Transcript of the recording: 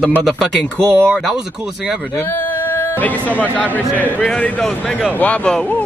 The motherfucking core. That was the coolest thing ever, dude. Thank you so much. I appreciate it. Free Jarritos, mango, guava, woo.